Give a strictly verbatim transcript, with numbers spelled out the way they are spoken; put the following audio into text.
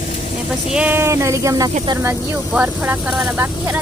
ને પછી એ નોલી ગામના ખેતરમાં ગયું, ભર થોડાક કરવાના બાકી.